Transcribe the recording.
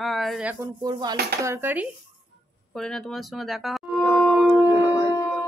আর এখন করবো আলুর তরকারি, করে না তোমার সঙ্গে দেখা।